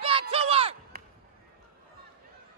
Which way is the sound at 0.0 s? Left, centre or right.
Centre.